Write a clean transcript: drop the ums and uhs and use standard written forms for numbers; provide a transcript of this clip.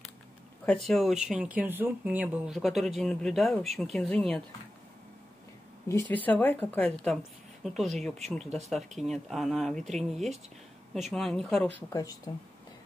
Хотела очень кинзу, не было. Уже который день наблюдаю, в общем, кинзы нет. Есть весовая какая-то там, ну тоже ее почему-то в доставке нет, а на витрине есть. В общем, она нехорошего качества.